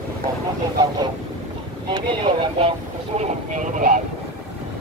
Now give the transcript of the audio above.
路线当中，里面也有阳光，可是为什么没有那么来？